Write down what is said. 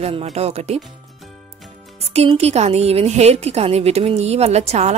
అనమాట ఒకటి. స్కిన్కి కానీ ఈవెన్ హెయిర్కి కానీ విటమిన్ ఈ వల్ల చాలా